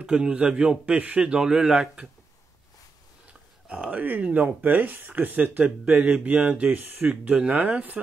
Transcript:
Que nous avions pêchées dans le lac. Ah, il n'empêche que c'était bel et bien des sucs de nymphes.